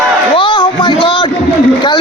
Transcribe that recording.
Oh my God.